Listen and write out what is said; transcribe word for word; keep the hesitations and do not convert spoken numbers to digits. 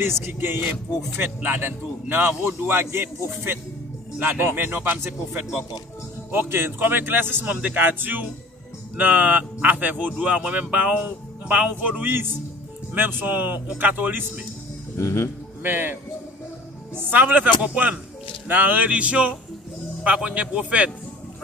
Ki genyen pwofèt ladan tou. Nan vodou a gen pwofèt ladan. Men non pa m se pwofèt bòkò. Ok, kòm eklèsisman m te ka di w nan afè vodou a, mwen menm m pa yon, m pa yon vodouyis, men m son yon katolisme. Men, sa m vle fè konprann, nan relijyon, pa konn gen pwofèt.